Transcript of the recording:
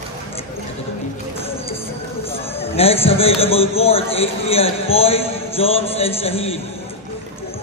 Next available court, Adrian, Boy, Jones, and Shaheen.